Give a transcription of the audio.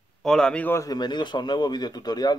Hola amigos, bienvenidos a un nuevo video tutorial.